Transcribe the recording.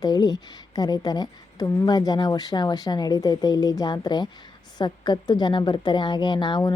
ಹೇಳಿ ಕರೀತಾರೆ. ತುಂಬ ಜನ ವರ್ಷ ವರ್ಷ ನಡೀತೈತೆ ಇಲ್ಲಿ ಜಾತ್ರೆ. ಸಖತ್ತು ಜನ ಬರ್ತಾರೆ. ಹಾಗೆ ನಾವು.